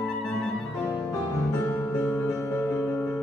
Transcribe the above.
(no speech)